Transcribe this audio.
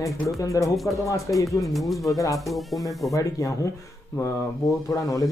Next video के अंदर। Hope करता हूँ आज का ये जो न्यूज़ वगैरह आप लोगों को मैं प्रोवाइड किया हूँ वो थोड़ा नॉलेज।